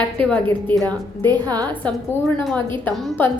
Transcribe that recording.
Active ಆಗಿರ್ತೀರಾ, ದೇಹ ಸಂಪೂರ್ಣವಾಗಿ ತಂಪು.